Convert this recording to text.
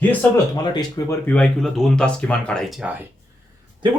हे सगळं तुम्हाला टेस्ट पेपर PYQला 2 तास किमान काढायचे आहे. ते.